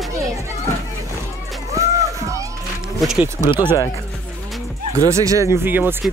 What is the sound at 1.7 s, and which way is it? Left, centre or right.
Rowboat, right.